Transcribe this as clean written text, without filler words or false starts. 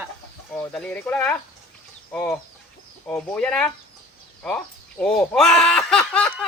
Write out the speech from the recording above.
Oh, daliri ko lang ha. Oh. Oh, buo yan ha. Oh. Oh. Wah!